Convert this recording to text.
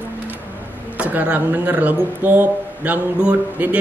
Sekarang denger lagu pop, dangdut, Dede.